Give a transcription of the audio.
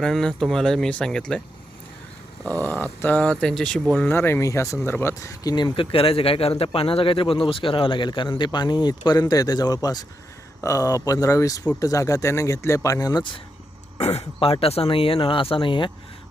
कारण तुम्हाला मी सांगितलं आहे. आता त्यांच्याशी बोलणार आहे मी ह्या संदर्भात की नेमकं करायचं काय, कारण त्या पाण्याचा काहीतरी बंदोबस्त करावा लागेल, कारण ते पाणी इथपर्यंत येते जवळपास 15-20 फूट जागा त्याने घेतली आहे पाण्यानंच. पाट असा नाही आहे, नळा असा नाही आहे.